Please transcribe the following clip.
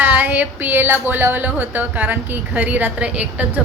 आहे. पियेला बोलावलं होतं, कारण की घरी रात्र एकटंच.